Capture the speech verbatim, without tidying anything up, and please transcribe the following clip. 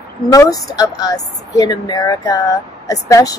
Most of us in America, especially,